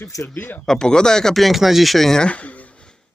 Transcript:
Się odbija. A pogoda jaka piękna dzisiaj, nie?